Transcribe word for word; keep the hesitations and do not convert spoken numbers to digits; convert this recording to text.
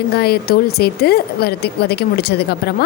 பெருங்காயத்தூள் சேர்த்து வறுத்து வதக்கி முடித்ததுக்கப்புறமா.